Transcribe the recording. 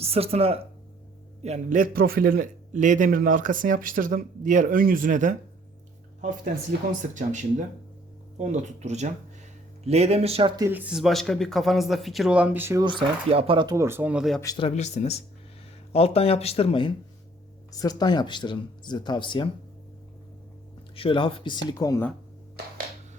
Sırtına, yani LED profilini L demirin arkasına yapıştırdım. Diğer ön yüzüne de hafiften silikon sıkacağım şimdi. Onu da tutturacağım. L demir şart değil. Siz başka bir kafanızda fikir olan bir şey olursa, bir aparat olursa onunla da yapıştırabilirsiniz. Alttan yapıştırmayın. Sırttan yapıştırın, size tavsiyem. Şöyle hafif bir silikonla.